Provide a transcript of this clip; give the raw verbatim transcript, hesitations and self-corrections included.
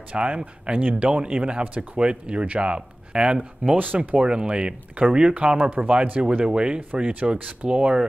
Time, and you don't even have to quit your job. And most importantly, Career Karma provides you with a way for you to explore.